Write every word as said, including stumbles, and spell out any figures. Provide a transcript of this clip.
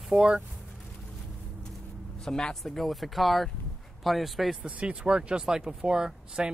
Four. Some mats that go with the car. Plenty of space. The seats work just like before. Same.